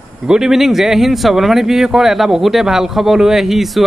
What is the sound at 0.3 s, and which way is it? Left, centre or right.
Speech, centre.